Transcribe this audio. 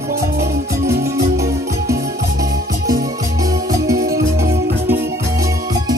(no speech)